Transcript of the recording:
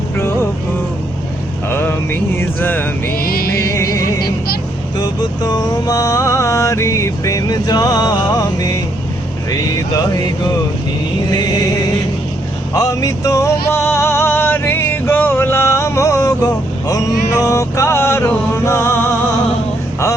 প্রভু আমি জমিনে, তবু তোমারি প্রেম জমে হৃদয় গহীনে। আমি তোমারি গোলাম গো, অন্য কারো না।